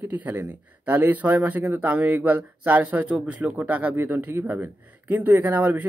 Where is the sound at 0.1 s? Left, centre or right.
Right.